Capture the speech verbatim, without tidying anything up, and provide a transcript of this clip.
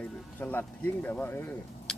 สลัดทิ้งแบบว่า เออ